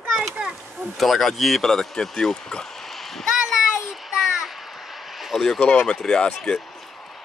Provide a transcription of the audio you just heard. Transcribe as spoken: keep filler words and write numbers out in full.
Nyt alkaa jiipellä tekee tiukka. Kalaita. Oli jo kolme metriä äsken.